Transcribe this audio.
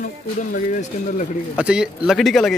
Wooden लगेगा इसके अंदर, लकड़ी का। अच्छा, ये लकड़ी का लगेगा।